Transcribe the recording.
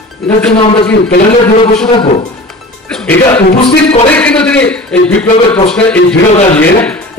এটার জন্য আমরা কি ক্যালেন্ডার ধরে বসে থাকবো? এটা উপস্থিত করে কিন্তু তিনি এই বিপ্লবের প্রশ্নে এই দৃঢ়তা নিয়ে।